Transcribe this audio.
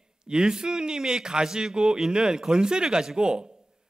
예수님이 가지고 있는 권세를 가지고